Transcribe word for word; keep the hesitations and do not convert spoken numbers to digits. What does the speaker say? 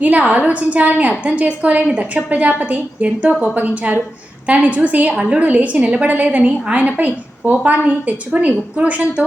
ఇలా ఆలోచించాలని అర్థం చేసుకోలేని దక్ష ప్రజాపతి ఎంతో కోపగించారు. తనని చూసి అల్లుడు లేచి నిలబడలేదని ఆయనపై కోపాన్ని తెచ్చుకుని ఉక్రోషంతో.